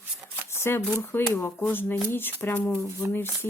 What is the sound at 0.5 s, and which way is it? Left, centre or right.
Shuffling cards, left.